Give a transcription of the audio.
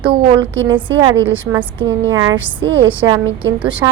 ওল কিনেছি আর ইলিশ মাছ কিনে নিয়ে আসছি। এসে আমি কিন্তু